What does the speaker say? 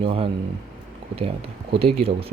중요한, 고대하다. 고데기라고.